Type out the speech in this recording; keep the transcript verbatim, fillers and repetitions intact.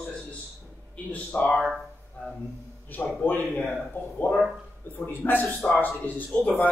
Processes in the star, um, just like boiling a, a pot of water. But for these massive stars, it is this ultraviolet.